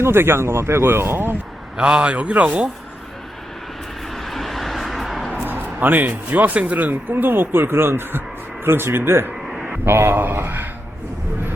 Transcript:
신호 대기하는 것만 빼고요. 야, 여기라고? 아니, 유학생들은 꿈도 못 꿀 그런 집인데. 아.